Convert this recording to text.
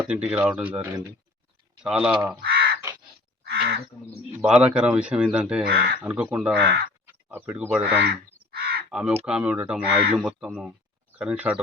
ఇంటికి రావడం జరిగింది. చాలా బాధాకరం విషయం ఏంటంటే అనుకోకుండా ఆ పిడుగుపడటం, ఆమె ఒక్క ఆమె ఉండటం, ఆ ఇల్లు మొత్తము కరెంట్ షార్ట్.